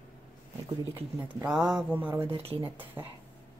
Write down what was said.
يقولوا لك البنات برافو مروه دارت لينا التفاح.